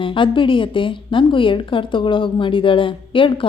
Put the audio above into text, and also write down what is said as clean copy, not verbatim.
ಅದ್ ಬಿಡಿ ಅತ್ತೆ, ನನಗೂ 2 ಕಾರ್ ತಗೊಳ್ಳೋ ಹಾಗೆ ಮಾಡಿದಾಳೆ. 2.